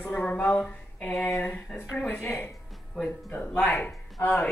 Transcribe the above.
Little remote, and that's pretty much it with the light.